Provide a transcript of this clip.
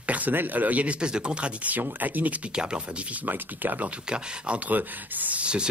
Personnel. Alors, il y a une espèce de contradiction inexplicable, enfin difficilement explicable en tout cas, entre ce